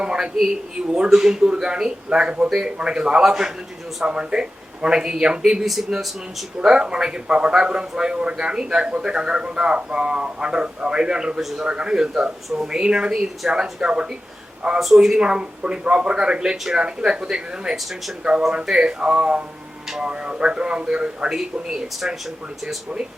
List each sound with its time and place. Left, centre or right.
0.0 s a man's voice: centre
5.6 s speech: centre
6.6 s a man's voice: centre
11.3 s speech: centre
11.7 s a man's voice: centre
14.8 s a man's voice: centre